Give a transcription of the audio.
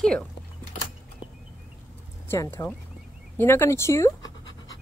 Chew. Gentle. You're not going to chew?